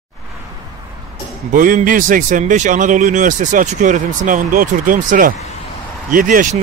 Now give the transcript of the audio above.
Boyum 1.85, Anadolu Üniversitesi Açık Öğretim sınavında oturduğum sıra. 7 yaşında.